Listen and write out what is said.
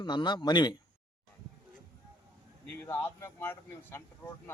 ನನ್ನ ಮನವಿ. ನೀವು ಇದು ಆದ್ಮ್ಯಾಗ ಮಾಡ್ರಿ, ನೀವು ಸೆಂಟ್ರ್ ರೋಡ್ನ.